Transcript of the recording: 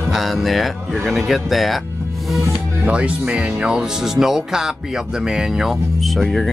On that, you're going to get that. Nice manual. This is no copy of the manual, so